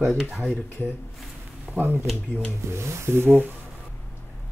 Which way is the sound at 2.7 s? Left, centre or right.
Right.